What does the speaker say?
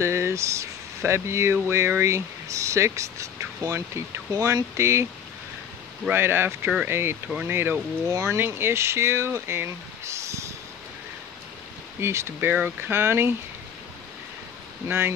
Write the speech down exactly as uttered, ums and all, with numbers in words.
Is February sixth, twenty twenty, right after a tornado warning issue in East Barrow County, nine.